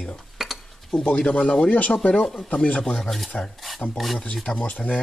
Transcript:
Un poquito más laborioso, pero también se puede realizar. Tampoco necesitamos tener